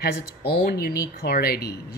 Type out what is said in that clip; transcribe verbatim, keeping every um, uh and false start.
has its own unique card I D.